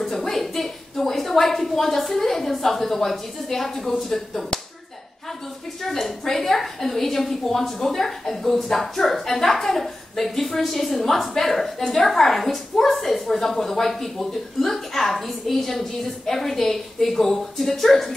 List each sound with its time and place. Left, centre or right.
0.0 s a woman's voice: centre
5.9 s a woman's voice: centre